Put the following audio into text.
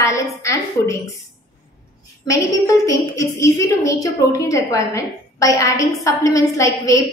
Salads and puddings. Many people think it's easy to meet your protein requirement by adding supplements like whey.